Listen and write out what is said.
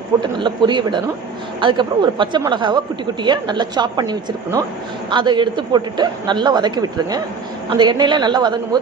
போட்டு நல்லா பொரிய விடணும். அதுக்கப்புறம் ஒரு பச்சை மிளகாவை குட்டி குட்டியாக நல்லா சாப் பண்ணி வச்சுருக்கணும். அதை எடுத்து போட்டுட்டு நல்லா வதக்கி விட்டுருங்க. அந்த எண்ணெயில் நல்லா வதங்கும் போது.